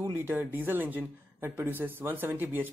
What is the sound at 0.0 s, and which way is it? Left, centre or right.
Speech, right.